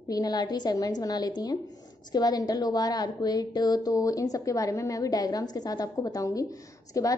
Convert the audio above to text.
Renal artery segments बना लेती हैं। उसके बाद इंटरलोबार, आर्कुएट, तो इन सब के बारे में मैं अभी डायग्राम्स के साथ आपको बताऊंगी। उसके बाद।